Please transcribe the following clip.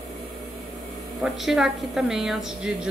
Pode tirar aqui também antes de